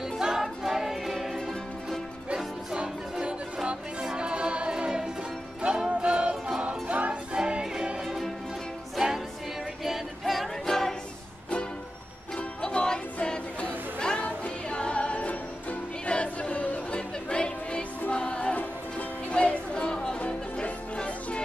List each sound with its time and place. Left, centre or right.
0.2 s music: centre
2.3 s music: centre
8.9 s music: centre
9.8 s choir: centre
12.6 s music: centre
13.6 s music: left
19.3 s a sound: left
20.2 s music: left